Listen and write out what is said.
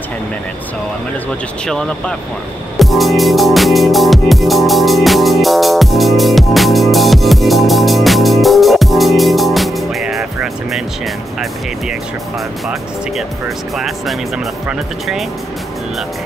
10 minutes, so I might as well just chill on the platform. Oh yeah, I forgot to mention, I paid the extra $5 to get first class. So that means I'm in the front of the train. Look.